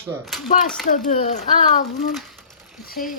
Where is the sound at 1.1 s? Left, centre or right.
Left.